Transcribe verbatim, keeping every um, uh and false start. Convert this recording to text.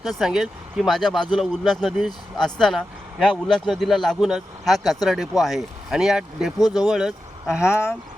एकच सांगेल की माझ्या बाजूला उल्हास नदी असताना या उल्हास नदीला लागूनच हा कचरा डेपो आहे आणि या डेपोजवळच हा.